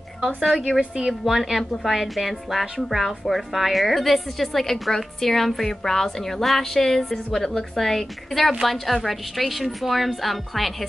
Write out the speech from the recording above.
Also, you receive one Amplify Advanced Lash and Brow Fortifier. So this is just like a growth serum for your brows and your lashes. This is what it looks like. These are a bunch of registration forms, client history.